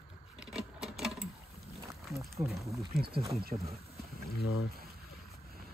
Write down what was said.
No szkoda, bo by piękne zdjęcia były. No.